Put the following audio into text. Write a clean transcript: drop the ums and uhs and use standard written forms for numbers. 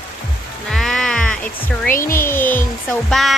Na, it's raining. So, bye.